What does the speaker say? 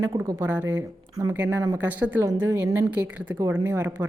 என்ன கொடுக்க போகிறாரு, நமக்கு என்ன, நம்ம கஷ்டத்தில் வந்து என்னன்னு கேட்குறதுக்கு உடனே வரப்போகிறாரு.